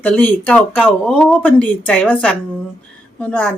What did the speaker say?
ตเตอรี่99โอ้เพิ่นดีใจว่าซั่น เพิ่นว่า